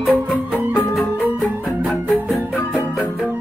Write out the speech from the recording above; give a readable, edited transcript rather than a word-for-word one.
(no speech)